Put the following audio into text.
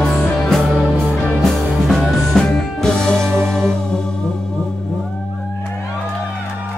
She goes.